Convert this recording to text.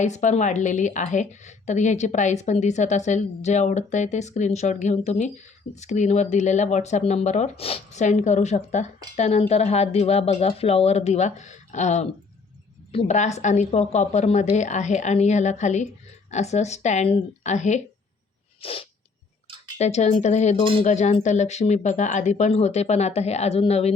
Price पण वाढलेली आहे. तर ह्याची प्राईस पण दिसत असेल. जे आवडतं आहे ते स्क्रीनशॉट घेऊन तुम्ही स्क्रीनवर दिलेल्या व्हॉट्सॲप नंबरवर सेंड करू शकता. त्यानंतर हा दिवा बघा, फ्लॉवर दिवा, ब्रास आणि कॉपरमध्ये आहे आणि ह्याला खाली असं स्टँड आहे. त्याच्यानंतर हे दोन गजांत लक्ष्मी बघा, आधी पण होते पण आता हे अजून नवीन.